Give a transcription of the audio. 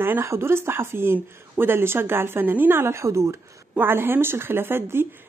حضور الصحفيين، وده اللي شجع الفنانين على الحضور. وعلى هامش الخلافات دي.